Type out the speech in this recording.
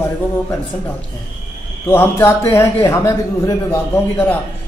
हमारे को वो पेंशन डालते हैं। तो हम चाहते हैं कि हमें भी दूसरे विभागों की तरह।